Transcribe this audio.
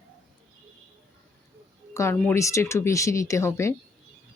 কারণ মরিচটা একটু বেশি দিতে হবে।